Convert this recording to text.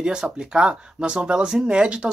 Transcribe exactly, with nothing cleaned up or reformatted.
Se aplicar nas novelas inéditas.